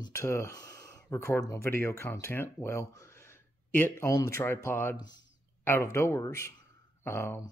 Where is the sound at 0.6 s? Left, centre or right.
Left.